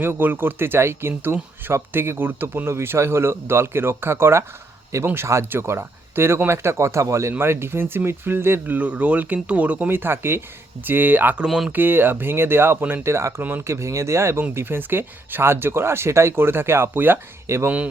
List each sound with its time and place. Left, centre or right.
0.0 s speech: right
7.3 s speech: right
11.4 s speech: centre
11.7 s speech: right
13.4 s speech: right
13.7 s speech: right
17.4 s speech: right